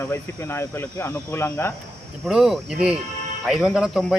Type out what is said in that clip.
YCP నాయకులకి అనుకూలంగా ఇప్పుడు ఇది 590.